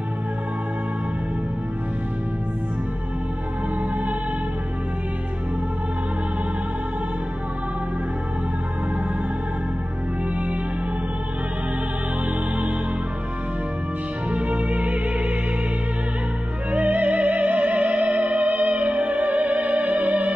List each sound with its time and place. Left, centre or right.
14.3 s music: right
16.7 s music: right